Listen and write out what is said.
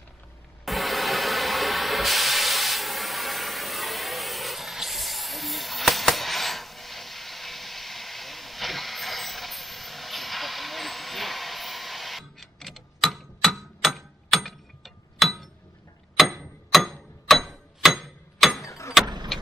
(no speech)